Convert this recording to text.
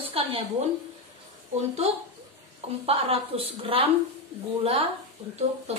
Teruskan ya Bun, untuk 400 gram gula untuk